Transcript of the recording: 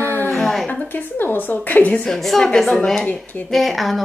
はい。消すのも爽快ですよね。そうですね。で、